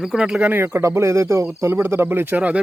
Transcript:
అనుకున్నట్లుగానే ఈ యొక్క డబ్బులు ఏదైతే తొలి విడత డబ్బులు ఇచ్చారో అదే.